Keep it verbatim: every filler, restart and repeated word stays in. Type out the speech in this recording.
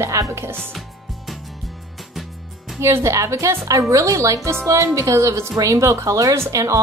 The abacus. Here's the abacus. I really like this one because of its rainbow colors and